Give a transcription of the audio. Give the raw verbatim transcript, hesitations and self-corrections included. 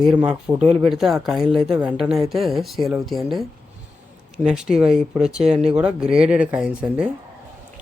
మీరు మాకు ఫోటోలు పెడితే ఆ కాయిన్లు అయితే వెంటనే అయితే సేల్ అవుతాయండి. నెక్స్ట్ ఇవి ఇప్పుడు వచ్చేవన్నీ కూడా గ్రేడెడ్ కాయిన్స్ అండి.